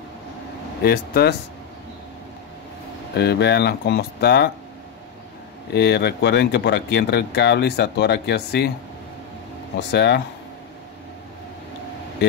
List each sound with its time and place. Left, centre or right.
0.8 s speech: left
3.2 s speech: left
5.7 s speech: left
9.8 s speech: left
12.2 s speech: left